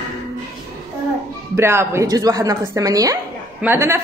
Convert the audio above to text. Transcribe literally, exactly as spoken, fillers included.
برافو. يجوز واحد ناقص ثمانية؟ ماذا نفعل؟